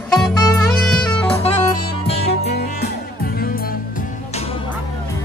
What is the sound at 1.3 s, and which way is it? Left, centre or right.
Music, centre.